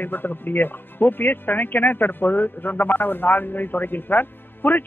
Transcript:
செயல்பட்டு வரக்கூடிய OPS தனக்கென தற்போது சொந்தமான ஒரு நாளிதழை தொடங்கியிருக்கிறார். புரட்சி.